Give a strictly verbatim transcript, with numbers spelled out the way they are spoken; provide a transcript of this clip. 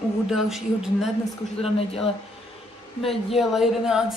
U dalšího dne, dneska už je teda neděle, neděle jedenáctého.